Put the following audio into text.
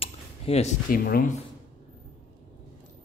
Here's steam room.